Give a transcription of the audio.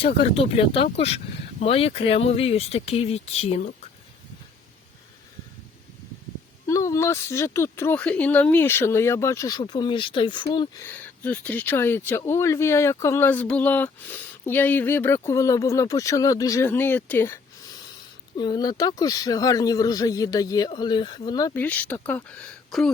Ця картопля також має кремовий ось такий відтінок. Ну, в нас вже тут трохи і намішано. Я бачу, що поміж тайфун зустрічається Ольвія, яка в нас була. Я її вибракувала, бо вона почала дуже гнити. Вона також гарні врожаї дає, але вона більш така.